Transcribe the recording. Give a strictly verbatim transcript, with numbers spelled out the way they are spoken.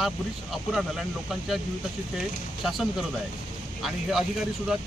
हा ब्रिज अपुरा ठरला आणि लोकांच्या जीविताशी ते शासन करत आहे आणि हे अधिकारी सुद्धा.